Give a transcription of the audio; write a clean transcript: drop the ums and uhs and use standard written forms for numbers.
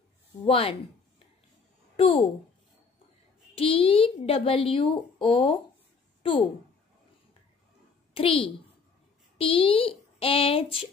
1, 2, TWO 2, 3, TH.